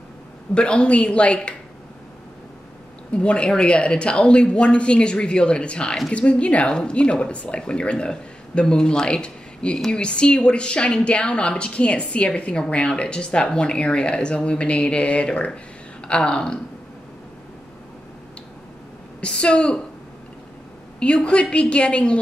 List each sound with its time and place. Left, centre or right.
0.6 s a woman's voice: left
3.1 s a woman's voice: left
19.2 s a woman's voice: centre
21.0 s a woman's voice: left